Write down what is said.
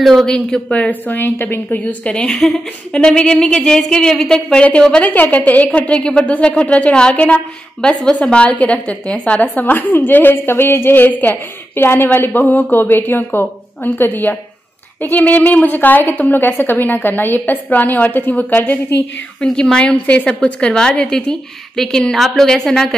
लोग इनके ऊपर सोएं तब इनको यूज़ करें। वरना मेरी अम्मी के जहेज़ के भी अभी तक पड़े थे, वो पता क्या करते हैं, एक खटरे के ऊपर दूसरा खटरा चढ़ा के ना बस वो संभाल के रख देते हैं सारा सामान जहेज़ का। भाई ये जहेज़ का है, फिर आने वाली बहुओं को, बेटियों को उनको दिया। देखिए मेरी अम्मी ने मुझे कहा है कि तुम लोग ऐसा कभी ना करना, ये बस पुरानी औरतें थी वो कर देती थी, उनकी माएँ उनसे सब कुछ करवा देती थी, लेकिन आप लोग ऐसा ना करें।